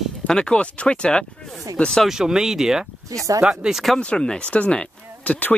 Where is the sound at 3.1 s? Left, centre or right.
Right.